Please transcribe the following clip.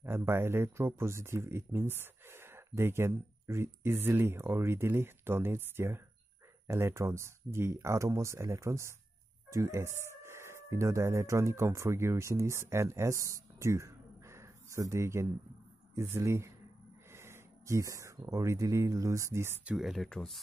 And by electropositive, it means they can easily or readily donate their electrons, the outermost electrons, to S. You know the electronic configuration is ns2, so they can easily give or readily lose these two electrons.